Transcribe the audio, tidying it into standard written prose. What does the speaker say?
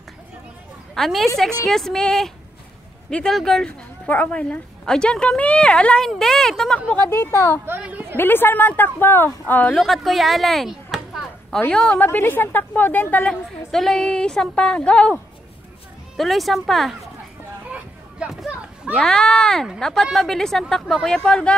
Ah, miss, excuse me. Little girl, for a while, ah. Oh, dyan, come here. Ala, hindi. Tumakbo ka dito. Bilisan mo ang takbo. Oh, look at Kuya Allen. Oh, yun. Mabilis ang takbo. Then, tuloy sampa. Go. Tuloy sampa. Yan. Dapat mabilis ang takbo. Kuya Paul, go.